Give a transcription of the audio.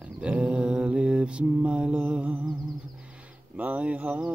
And there lives my love, my heart.